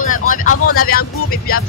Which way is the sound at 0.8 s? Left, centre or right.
Left.